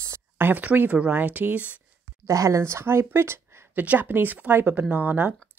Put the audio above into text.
I have three varieties: the Helen's Hybrid, the Japanese Fibre Banana,